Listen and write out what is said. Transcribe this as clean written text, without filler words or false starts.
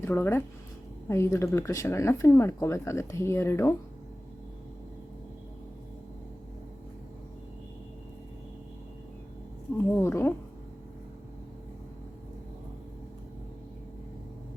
ಇದ್ರೊಳಗಡೆ 5 double ಕ್ರೋಶಗಳನ್ನ fill ಮಾಡ್ಕೋಬೇಕಾಗತ್ತೆ. 2, 3.